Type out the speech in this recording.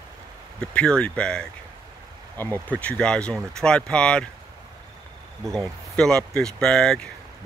The Puribag. I'm gonna put you guys on a tripod. We're gonna fill up this bag.